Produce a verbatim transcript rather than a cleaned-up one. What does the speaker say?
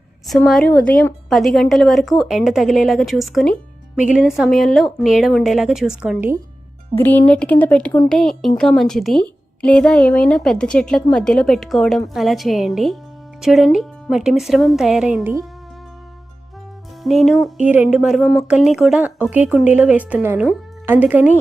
సుమారు ఉదయం పది గంటల వరకు ఎండ తగిలేలాగా చూసుకుని మిగిలిన సమయంలో నీడ ఉండేలాగా చూసుకోండి. గ్రీన్ నెట్ కింద పెట్టుకుంటే ఇంకా మంచిది, లేదా ఏమైనా పెద్ద చెట్లకు మధ్యలో పెట్టుకోవడం అలా చేయండి. చూడండి, మట్టి మిశ్రమం తయారైంది. నేను ఈ రెండు మరువ మొక్కల్ని కూడా ఒకే కుండీలో వేస్తున్నాను. అందుకని.